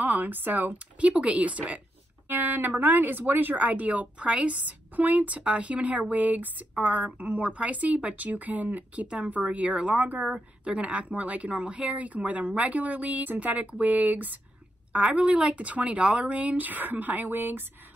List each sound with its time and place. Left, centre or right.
0.0 s speech: right
0.9 s a woman's voice: right
2.2 s speech: right
9.3 s a woman's voice: right